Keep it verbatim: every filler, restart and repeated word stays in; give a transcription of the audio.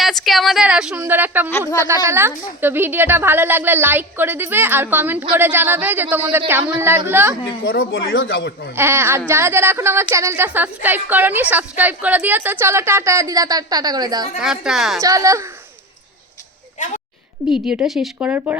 আজকে আমাদের আর সুন্দর একটা মুহূর্ত কাটালাম। তো ভিডিওটা ভালো লাগলে লাইক করে দিবে আর কমেন্ট করে জানাবে যে তোমাদের কেমন লাগলো। করো বলিও যাবো সবাই। হ্যাঁ, আর যারা যারা এখন আমার চ্যানেলটা সাবস্ক্রাইব করোনি সাবস্ক্রাইব করে দিও। তো চলো টাটা, দিদা তার টাটা করে দাও। টাটা। চলো। ভিডিওটা শেষ করার পর।